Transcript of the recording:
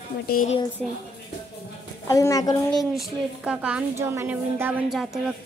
Material से। अभी मैं करूँगी इंग्लिश स्लेट का काम जो मैंने वृंदावन जाते वक्त।